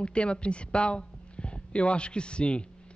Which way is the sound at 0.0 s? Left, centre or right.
Left.